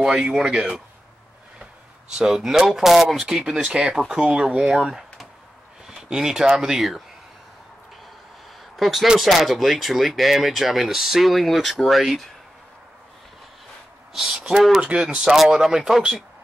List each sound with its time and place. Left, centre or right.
0.2 s speech: centre
2.1 s speech: centre
8.7 s speech: centre
14.1 s speech: centre
14.8 s speech: centre
15.2 s speech: centre